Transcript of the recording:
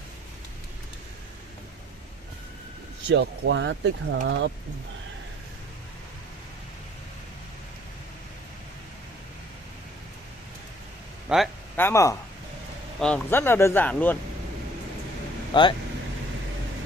Chìa khóa tích hợp. Đấy, đã mở. Rất là đơn giản luôn. Đấy.